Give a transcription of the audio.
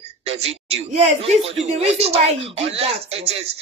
The video. Yes, this the reason why he did that. It is.